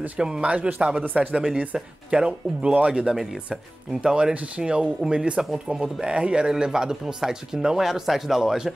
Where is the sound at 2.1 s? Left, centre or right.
Right.